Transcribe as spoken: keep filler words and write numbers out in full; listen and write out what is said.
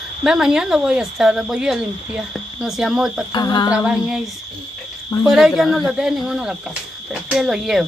Ve, mañana voy a estar, voy a limpiar. No se llamó el patrón, no trabaja en ellos. Por ahí ya no lo dejan ninguno en la casa, pero lo llevo.